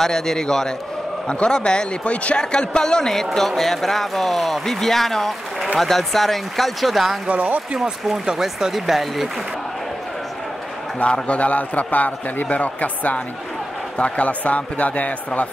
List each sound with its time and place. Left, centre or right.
0.0 s a man's voice: centre
7.2 s speech: right
8.3 s speech: centre
8.7 s speech: centre
11.1 s a man's voice: left